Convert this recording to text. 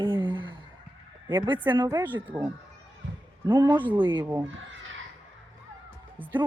Якби це нове житло, ну, можливо. З